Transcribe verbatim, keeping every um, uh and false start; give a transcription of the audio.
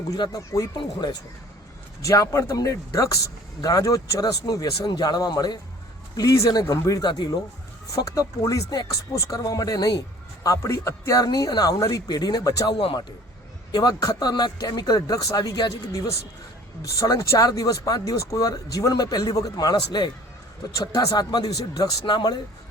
ગુજરાતના કોઈ પણ ખૂણે છો, જ્યાં પણ તમને ડ્રગ્સ, ગાંજો, ચરસનું વ્યસન જાણવા મળે, પ્લીઝ એને ગંભીરતાથી લો. ફક્ત પોલીસને એક્સપોઝ કરવા માટે નહીં, આપણી અત્યારની અને આવનારી પેઢીને બચાવવા માટે. એવા ખતરનાક કેમિકલ ડ્રગ્સ આવી ગયા છે કે દિવસ સળંગ ચાર દિવસ, પાંચ દિવસ, કોઈ વાર જીવનમાં પહેલી વખત માણસ લે તો છઠ્ઠા સાતમા દિવસે ડ્રગ્સ ના મળે.